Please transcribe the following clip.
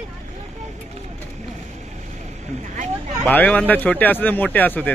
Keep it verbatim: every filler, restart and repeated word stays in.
भावे मंदा छोटे असू दे, मोठे असू दे.